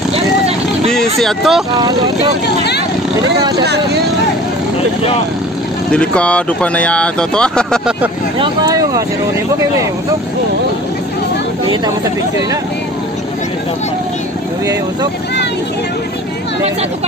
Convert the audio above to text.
Busy ato. Delikado pa na yata to. Yan kayo nga si Ronnie mo kay may utok. Kita mo sa picture na. Sabi ay utok.